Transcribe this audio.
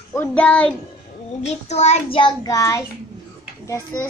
Udah gitu aja guys. Udah selesai.